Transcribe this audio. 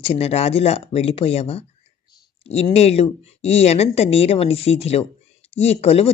చిన్న రాజులా వెళ్ళిపోయావా? ఇన్నేళ్ళు ఈ అనంత నీరవ నిశీధిలో ఈ కొలువ.